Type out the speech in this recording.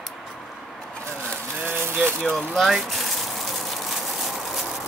And then get your light.